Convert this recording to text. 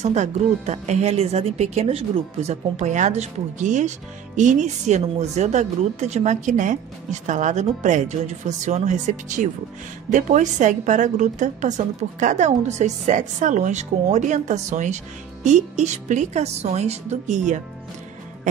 Da gruta é realizada em pequenos grupos, acompanhados por guias, e inicia no Museu da Gruta de Maquiné, instalado no prédio onde funciona o receptivo. Depois segue para a gruta, passando por cada um dos seus 7 salões com orientações e explicações do guia.